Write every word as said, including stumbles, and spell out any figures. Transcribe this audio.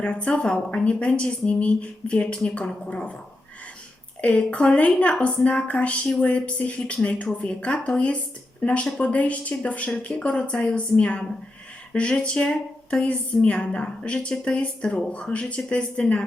Pracował, a nie będzie z nimi wiecznie konkurował. Kolejna oznaka siły psychicznej człowieka to jest nasze podejście do wszelkiego rodzaju zmian. Życie to jest zmiana, życie to jest ruch, życie to jest dynamika.